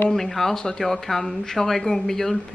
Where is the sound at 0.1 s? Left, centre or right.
Centre.